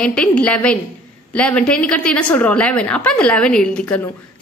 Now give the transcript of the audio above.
9 10 11 11 10க்கு அடுத்து என்ன சொல்றோம்? 11. அப்ப அந்த 11 எழுதிக்கணும்.